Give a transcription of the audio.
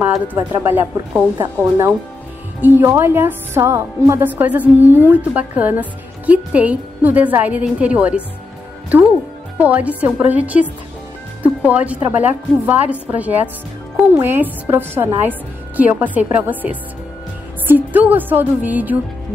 Tu vai trabalhar por conta ou não. E olha só uma das coisas muito bacanas que tem no design de interiores. Tu pode ser um projetista. Tu pode trabalhar com vários projetos com esses profissionais que eu passei para vocês. Se tu gostou do vídeo,